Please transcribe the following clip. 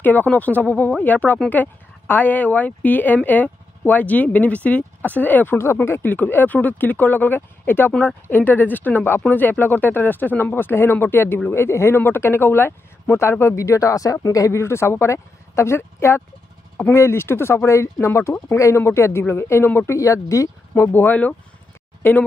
কেইবাখন option চাব পাব। ইয়াৰ পৰা আপোনালোকে IAY PMAYG beneficiary আছে, এই অপশ্যনটোত আপোনালোকে ক্লিক কৰিব। এই অপশ্যনটোত ক্লিক কৰাৰ লগে লগে এতিয়া আপোনাৰ enter register number, আপুনি যে এপ্লাই কৰোঁতে এটা ৰেজিষ্ট্ৰেশ্যন নম্বৰ আছিলে, সেই নম্বৰটো ইয়াত দিব লাগিব। সেই নম্বৰটো কেনেকৈ ওলায়, মোৰ তাৰ পৰা ভিডিঅ' এটা আছে, আপোনালোকে সেই ভিডিঅ'টো চাব পাৰে। তাৰপিছত ইয়াত আপুনি এই লিষ্টটোতো চাব পাৰে, এই নম্বৰটো আপোনালোকে এই নম্বৰটো ইয়াত দিব লাগিব। এই নম্বৰটো ইয়াত দি মই বহাই লওঁ। এই নম্বৰ।